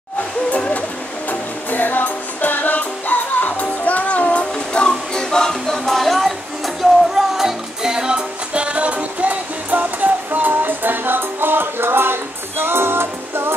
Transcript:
Get up, stand up, get up, stand up. Don't give up the fight. Life is your right. Get up, stand up. We can't give up the fight. Stand up for your right. Lord, Lord.